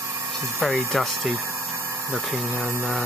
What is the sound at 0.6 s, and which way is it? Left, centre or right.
Speech, centre.